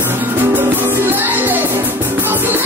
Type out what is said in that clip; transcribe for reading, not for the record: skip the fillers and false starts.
Foxy lady, foxy.